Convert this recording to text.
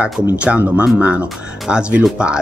Cominciando man mano a sviluppare.